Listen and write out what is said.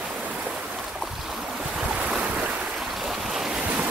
(no speech)